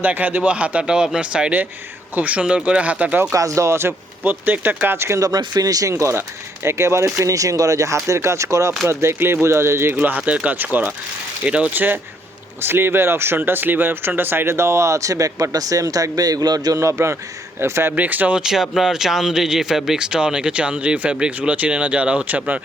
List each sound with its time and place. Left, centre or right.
0.0 s speech: right
3.3 s speech: right
4.2 s speech: right
4.9 s speech: right
5.2 s speech: right
9.9 s speech: right
16.7 s speech: right
17.9 s speech: right
18.3 s speech: centre